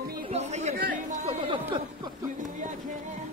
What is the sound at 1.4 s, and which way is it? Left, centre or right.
Speech, right.